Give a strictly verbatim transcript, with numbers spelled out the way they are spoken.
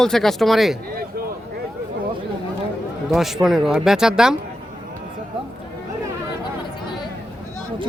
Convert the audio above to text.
বলছে কাস্টমারে? দশ পনেরো। আর বেচার দাম?